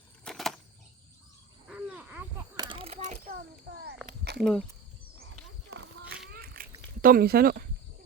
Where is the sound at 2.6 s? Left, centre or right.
Right.